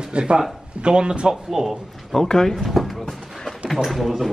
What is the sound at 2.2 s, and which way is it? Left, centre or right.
Speech, centre.